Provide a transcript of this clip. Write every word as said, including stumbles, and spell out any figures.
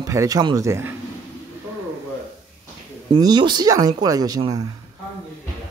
拍的全部是这。你有时间了，你过来就行了。